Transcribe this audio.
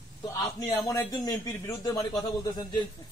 তো আপনি এমন একজন এমপির বিরুদ্ধে মানে কথা বলতেছেন যে।